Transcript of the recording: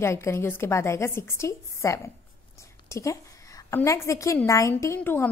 Right करेंगे, उसके बाद आएगा 67। ठीक है, अब नेक्स्ट देखिए 19 टू हम।